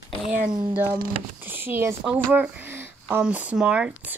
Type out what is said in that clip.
And she is over smart.